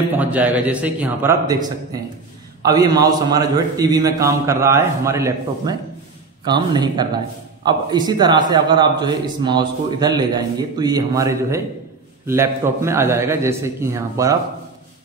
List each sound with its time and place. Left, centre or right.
0.1 s a man's voice: centre